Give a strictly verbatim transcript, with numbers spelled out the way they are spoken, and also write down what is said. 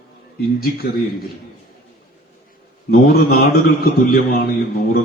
ഇഞ്ചിക്കറിയെങ്കിൽ നൂറ് നാടുകൾക്ക് തുല്യമാണ് ഈ നൂറ്.